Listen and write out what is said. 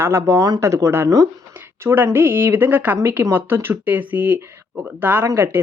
చాలా బాగుంటుంది కూడాను. చూడండి, ఈ విధంగా కమ్మికి మొత్తం చుట్టేసి దారం కట్టేసి.